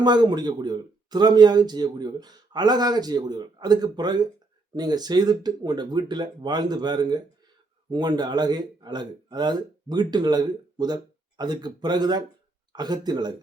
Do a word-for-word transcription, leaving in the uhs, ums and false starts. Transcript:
முடிக்கக்கூடியவர்கள், திறமையாக செய்யக்கூடியவர்கள், அழகாக செய்யக்கூடியவர்கள். அதுக்கு பிறகு நீங்கள் செய்துட்டு உங்களோட வீட்டில் வாழ்ந்து பாருங்க. உங்களோட அழகே அழகு. அதாவது வீட்டின் அழகு முதல், அதுக்கு பிறகுதான் அகத்தின் அழகு.